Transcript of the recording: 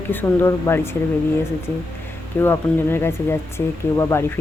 কি সুন্দর বাড়ি ছেড়ে বেরিয়ে এসেছে, কেউ আপনজনের কাছে যাচ্ছে, কেউ বা বাড়ি।